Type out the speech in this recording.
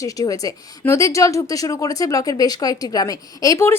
সৃষ্টি হয়েছে। নদীর জল ঢুকতে শুরু করেছে ব্লকের বেশ কয়েকটি গ্রামে। এই।